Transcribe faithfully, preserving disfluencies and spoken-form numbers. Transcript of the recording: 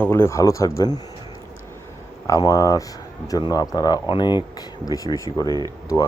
সকলে ভালো থাকবেন। আমার জন্য আপনারা অনেক বেশি বেশি করে দোয়া।